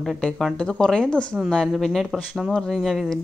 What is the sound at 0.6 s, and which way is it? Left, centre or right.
Speech, centre.